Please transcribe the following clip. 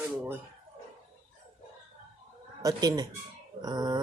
Mọi người. Ở tin này.